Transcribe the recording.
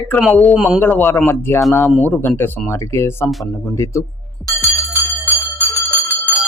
ಕಾರ್ಯಕ್ರಮವು ಮಂಗಳವಾರ ಮಧ್ಯಾಹ್ನ 3 ಗಂಟೆ ಸುಮಾರಿಗೆ ಸಂಪನ್ನಗೊಂಡಿತು.